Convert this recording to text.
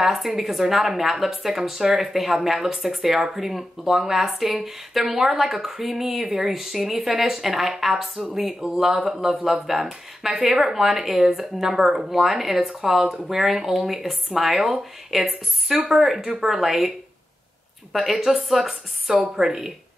Lasting because they're not a matte lipstick. I'm sure if they have matte lipsticks, they are pretty long lasting. They're more like a creamy, very sheeny finish, and I absolutely love, love, love them. My favorite one is number 1, and it's called Wearing Only a Smile. It's super duper light, but it just looks so pretty.